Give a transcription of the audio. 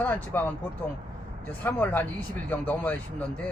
천안 지방은 보통 이제 3월 한 20일경 넘어야 심는데.